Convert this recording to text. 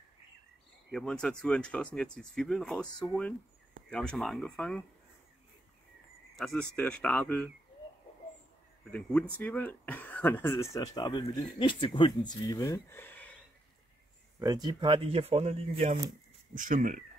Wir haben uns dazu entschlossen, jetzt die Zwiebeln rauszuholen. Wir haben schon mal angefangen. Das ist der Stapel mit den guten Zwiebeln und das ist der Stapel mit den nicht so guten Zwiebeln. Weil die paar, die hier vorne liegen, die haben Schimmel.